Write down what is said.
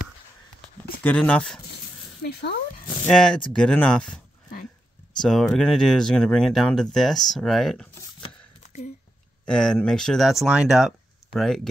Good enough. My phone? Yeah, it's good enough. Fine. So what we're going to do is we're going to bring it down to this, right? Okay. And make sure that's lined up, right?